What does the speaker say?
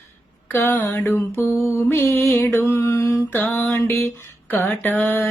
കാടും പൂമേടും താണ്ടി. കാട്ടാ.